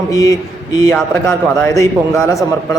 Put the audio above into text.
ഈ യാത്രക്കാർക്കും, അതായത് ഈ പൊങ്കാല സമർപ്പണ.